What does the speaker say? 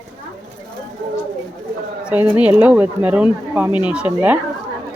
So இது வந்து yellow with maroon காம்பினேஷனில்.